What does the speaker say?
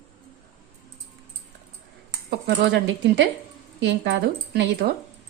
ఒక్క రోజు అండి తింటే ఏం కాదు నెయ్యితో.